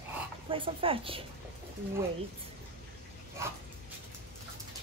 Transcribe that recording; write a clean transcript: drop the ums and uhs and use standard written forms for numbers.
Play some fetch. Wait.